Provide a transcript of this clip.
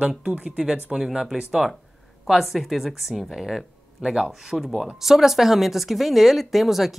Tudo que tiver disponível na Play Store? Quase certeza que sim, velho. É legal, show de bola. Sobre as ferramentas que vem nele, temos aqui